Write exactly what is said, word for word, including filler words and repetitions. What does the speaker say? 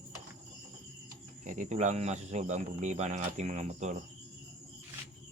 Kaya dito lang masusolve ang problema ng ating mga motor.